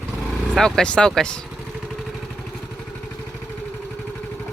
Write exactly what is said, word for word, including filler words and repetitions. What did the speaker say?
सावकाश सावकाश.